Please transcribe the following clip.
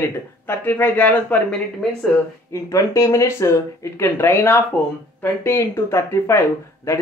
35 gallons per minute means in 20 minutes it can drain off 20 into 35, that